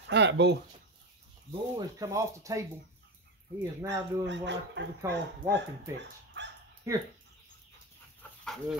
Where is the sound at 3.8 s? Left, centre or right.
Right.